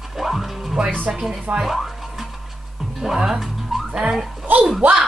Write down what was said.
Wait a second, if I... Here, then... Oh, wow!